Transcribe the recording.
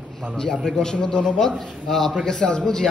ভালো। জি, আপনাকে অসংখ্য ধন্যবাদ। আপনার কাছে আসবো। জি।